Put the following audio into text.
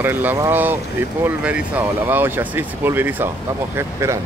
El lavado y pulverizado, lavado chasis y pulverizado. Estamos esperando.